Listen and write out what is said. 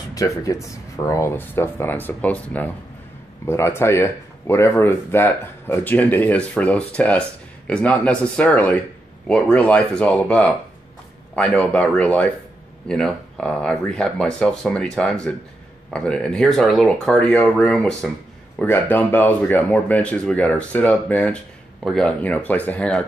Certificates for all the stuff that I'm supposed to know. But I tell you, whatever that agenda is for those tests is not necessarily what real life is all about. I know about real life, you know. I rehabbed myself so many times that I've been, and here's our little cardio room with some, we got dumbbells, we got more benches, we got our sit-up bench, we got, you know, a place to hang our